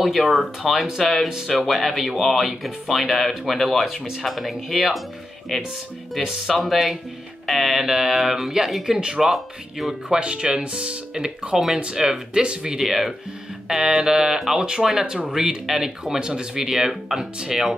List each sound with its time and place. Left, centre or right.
0.0 s speech: centre
9.3 s speech: centre
10.1 s speech: right
12.7 s speech: centre
15.0 s speech: right